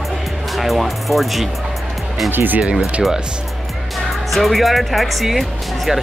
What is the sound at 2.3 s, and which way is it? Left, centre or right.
Speech, right.